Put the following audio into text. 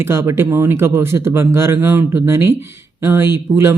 కాబట్టి మౌనిక భవిష్యత్తు బంగారంగా ఉంటుందని ఈ పూల.